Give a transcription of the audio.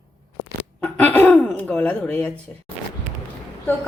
গলা ধরে যাচ্ছে। তো।